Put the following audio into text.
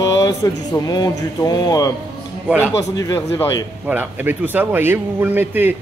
Du saumon, du thon, voilà. Plein de poissons divers et variés. Voilà, et bien tout ça, vous voyez, vous vous le mettez.